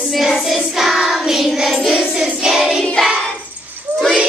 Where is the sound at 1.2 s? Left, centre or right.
Centre.